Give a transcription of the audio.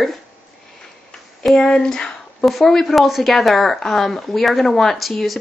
And before we put it all together, we are going to want to use a